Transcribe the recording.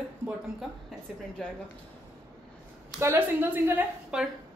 Bottom का ऐसे print जाएगा। Colour single single है पर।